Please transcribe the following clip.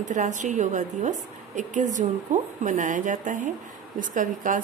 अंतर्राष्ट्रीय योगा दिवस 21 जून को मनाया जाता है। इसका विकास।